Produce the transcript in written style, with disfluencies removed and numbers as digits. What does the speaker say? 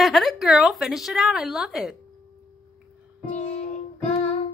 Atta girl, finish it out. I love it. Jingle.